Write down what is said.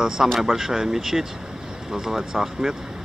Самая большая мечеть, называется Ахмед.